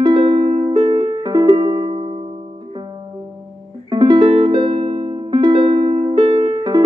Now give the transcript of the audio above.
(no speech)